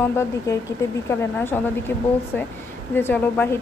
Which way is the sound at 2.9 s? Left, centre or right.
Centre.